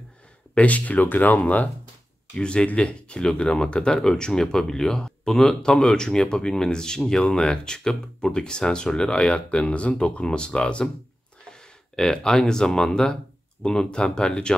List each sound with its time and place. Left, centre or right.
0.6 s speech: left
11.9 s speech: centre